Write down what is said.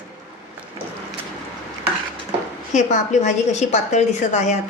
हे पहा, आपली भाजी कशी पातळ दिसत आहे आता.